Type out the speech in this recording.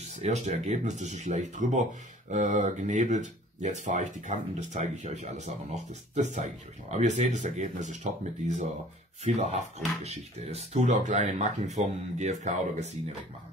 Das erste Ergebnis, das ist leicht drüber genebelt. Jetzt fahre ich die Kanten, das zeige ich euch alles aber noch, das zeige ich euch noch. Aber ihr seht, das Ergebnis ist top mit dieser Filler-Haftgrundgeschichte. Es tut auch kleine Macken vom GFK oder Resine wegmachen.